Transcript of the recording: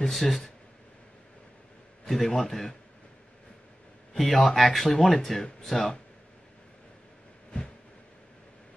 It's just, do they want to? He actually wanted to, so.